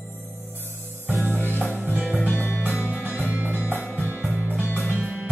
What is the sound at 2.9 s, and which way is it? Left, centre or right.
Music, right.